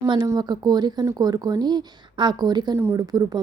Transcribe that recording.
మనం ఒక కోరికను కోరుకొని ఆ కోరికను ముడుపు రూపంలో.